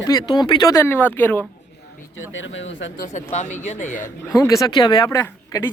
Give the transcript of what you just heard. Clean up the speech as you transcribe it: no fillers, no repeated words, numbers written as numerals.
તું 75ની વાત કર્યો. 75માં હું સંતોષ જ પામી ગયો ને યાર. શું કે સખ્યા ભાઈ આપણે કે?